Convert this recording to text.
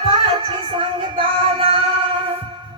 पाची सांगताना.